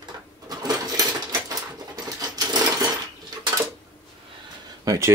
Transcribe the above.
Which